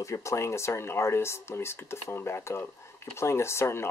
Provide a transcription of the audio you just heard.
If you're playing a certain artist, let me scoot the phone back up. If you're playing a certain